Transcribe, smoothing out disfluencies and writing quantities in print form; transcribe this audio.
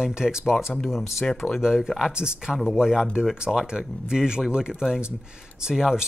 Text box. I'm doing them separately though. I just kind of the way I do it because I like to visually look at things and see how they're.